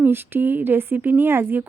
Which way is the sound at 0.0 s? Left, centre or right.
Right.